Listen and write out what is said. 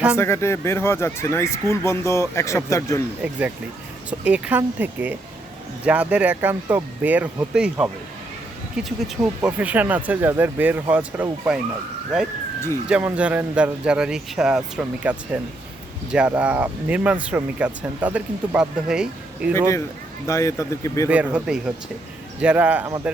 রাস্তাঘাটে বের হওয়া যাচ্ছে না, স্কুল বন্ধ এক সপ্তাহের জন্য। এক্স্যাক্টলি। সো এখান থেকে যাদের একান্ত বের হতেই হবে, কিছু কিছু প্রফেশন আছে যাদের বের হওয়া ছাড়া উপায় নাই, রাইট? জি। যেমন ধরেন যারা রিক্সা শ্রমিক আছেন, যারা নির্মাণ শ্রমিক আছেন, তাদের কিন্তু বাধ্য হয়েই এই রোদ পেটের দায়ে তাদেরকে বের হতেই হচ্ছে। যারা আমাদের।